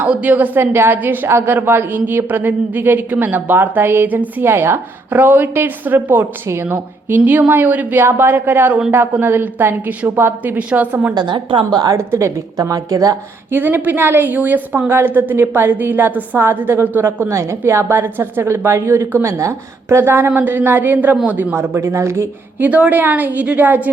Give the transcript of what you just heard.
ഉദ്യോഗസ്ഥൻ രാജേഷ് അഗർവാൾ ഇന്ത്യയെ പ്രതിനിധീകരിക്കുമെന്ന് വാർത്താ ഏജൻസിയായ റോയിട്ടേഴ്സ് റിപ്പോർട്ട് ചെയ്യുന്നു. ഇന്ത്യയുമായി ഒരു വ്യാപാര കരാർ ഉണ്ടാക്കുന്നതിൽ തനിക്ക് ശുഭാപ്തി വിശ്വാസമുണ്ടെന്ന് ട്രംപ് അടുത്തിടെ വ്യക്തമാക്കിയത്. ഇതിന് പിന്നാലെ യുഎസ് പങ്കാളിത്തത്തിന്റെ പരിധിയില്ലാത്ത സാധ്യതകൾ തുറക്കുന്നതിന് വ്യാപാര ചർച്ചകൾ വഴിയൊരുക്കുമെന്ന് പ്രധാനമന്ത്രി നരേന്ദ്രമോദി മറുപടി നൽകി. ഇതോടെയാണ് ഇരു.